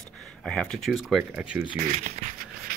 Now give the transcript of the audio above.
I have to choose quick. I choose you.